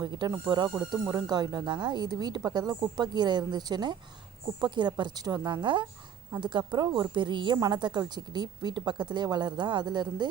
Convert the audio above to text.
கிட்ட 30 ரூபா கொடுத்து முருங்கைக்காய் வாங்கிட்டு வந்தாங்க. இது வீட்டு பக்கத்தில் குப்பைக்கீரை இருந்துச்சுன்னு குப்பைக்கீரை பறிச்சுட்டு வந்தாங்க. அதுக்கப்புறம் ஒரு பெரிய மணத்தக்காளி செடி வீட்டு பக்கத்துலேயே வளருதா, அதுலேருந்து.